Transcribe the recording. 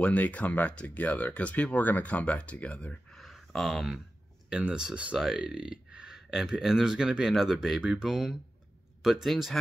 When they come back together, because people are going to come back together in the society, and there's going to be another baby boom, but things